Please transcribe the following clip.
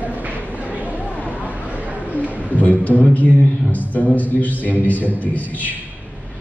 В итоге осталось лишь 70 тысяч.